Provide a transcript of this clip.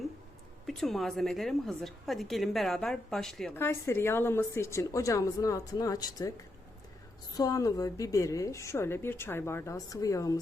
Bütün malzemelerim hazır. Hadi gelin beraber başlayalım. Kayseri yağlaması için ocağımızın altını açtık. Soğanı ve biberi şöyle bir çay bardağı sıvı yağımızı